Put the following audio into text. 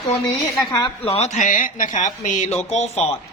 ตัวนี้นะครับล้อแท้นะครับมีโลโก้ Ford.